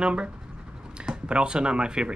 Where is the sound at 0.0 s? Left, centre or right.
Right.